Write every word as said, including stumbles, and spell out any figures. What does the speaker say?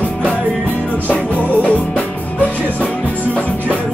ない命を削り続ける。